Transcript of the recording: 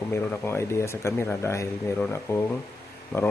Meron akong idea sa camera dahil meron akong marunong.